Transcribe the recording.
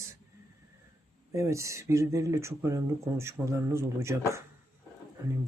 Evet, birileriyle çok önemli konuşmalarınız olacak. Hani